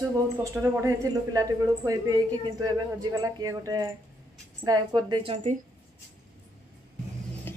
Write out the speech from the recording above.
ବହୁତ କଷ୍ଟରେ ବଢ଼େଇଥିଲୁ ପିଲାଟି ବେଳୁ ଖୁଆଇ ପିଆଇକି, କିନ୍ତୁ ଏବେ ହଜିଗଲା, କିଏ ଗୋଟେ ଗାୟବ କରିଦେଇଛନ୍ତି।